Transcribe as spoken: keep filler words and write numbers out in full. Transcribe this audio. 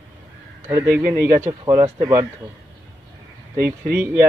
তাহলে দেখবেন এই গাছে ফল আসতে বাধ্য। তো এই ফ্রি।